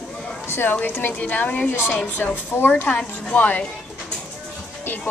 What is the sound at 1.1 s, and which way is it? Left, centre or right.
A woman's voice, left.